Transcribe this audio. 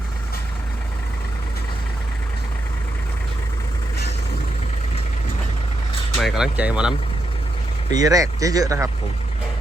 ไม่กำลังใจหมอลำ ปีแรกเยอะๆนะครับผม